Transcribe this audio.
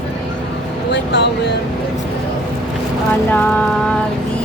White Tower. Ana.